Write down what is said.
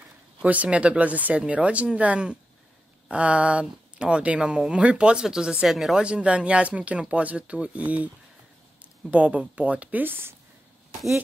Koju sam ja dobila za sedmi rođendan. Ovde imamo moju posvetu za sedmi rođendan, Jasminkinu posvetu i Bobov potpis. I